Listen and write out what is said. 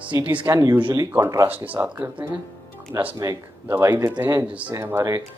CT scan usually contrast के साथ करते हैं। नस में एक दवाई देते हैं जिससे हमारे